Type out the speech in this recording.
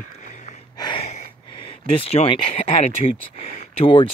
Disjoint attitudes towards